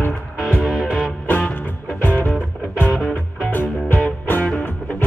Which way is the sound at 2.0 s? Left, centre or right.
Left.